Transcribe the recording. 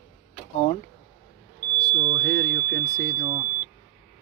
On. So here you can see the